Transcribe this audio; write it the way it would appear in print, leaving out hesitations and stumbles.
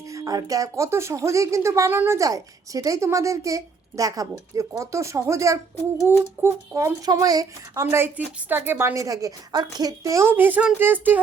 আর কত সহজেই কিন্তু বানানো যায় সেটাই তোমাদেরকে দেখাবো, যে কত সহজে আর খুব খুব কম সময়ে আমরা এই চিপসটাকে বানিয়ে থাকি, আর খেতেও ভীষণ টেস্টি।